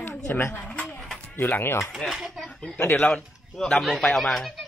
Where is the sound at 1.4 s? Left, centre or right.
Left.